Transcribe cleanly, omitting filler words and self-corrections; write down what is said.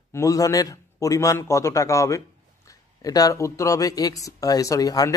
মূলধনের পরিমাণ কত টাকা হবে? এটার উত্তর হবে 100।